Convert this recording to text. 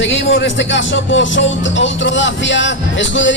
Seguimos neste caso pois outro Dacia, escudería.